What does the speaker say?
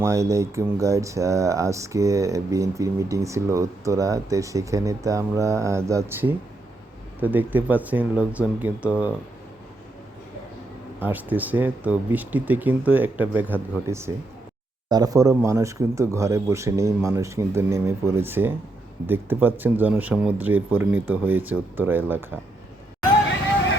আলাইকুম গাইডস, আজকে বিএনপির মিটিং ছিল উত্তরাতে, সেখানে তো আমরা যাচ্ছি। তো দেখতে পাচ্ছেন লোকজন কিন্তু আসতেছে। তো বৃষ্টিতে কিন্তু একটা ব্যাঘাত ঘটেছে, তারপরও মানুষ কিন্তু ঘরে বসে নেই, মানুষ কিন্তু নেমে পড়েছে। দেখতে পাচ্ছেন জনসমুদ্রে পরিণত হয়েছে উত্তরা এলাকা।